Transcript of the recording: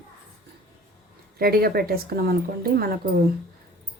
రెడీగా పెట్టేసుకున్నాం అనుకోండి, మనకు.